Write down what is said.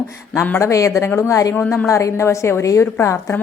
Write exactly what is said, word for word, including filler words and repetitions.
നമ്മുടെ വേദനകളും കാര്യങ്ങളും നമ്മൾ അറിയില്ല. പക്ഷേ ഒരേ ഒരു പ്രാർത്ഥന.